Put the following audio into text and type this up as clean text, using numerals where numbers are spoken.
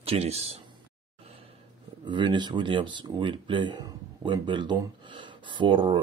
Tennis. Venus Williams will play Wimbledon for.